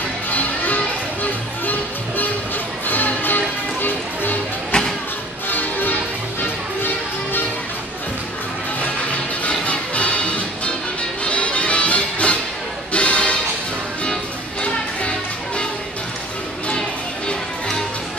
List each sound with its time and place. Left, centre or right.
0.3 s music: left
4.7 s a sound: left
5.5 s music: left
9.5 s music: left
14.6 s music: left